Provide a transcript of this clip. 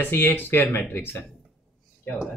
जैसे ये एक स्क्वायर मैट्रिक्स है, क्या हो रहा है?